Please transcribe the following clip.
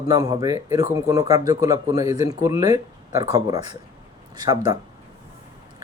বদনাম হবে, এরকম কোনো কার্যকলাপ কোনো এজেন্ট করলে তার খবর আছে, সাবধান।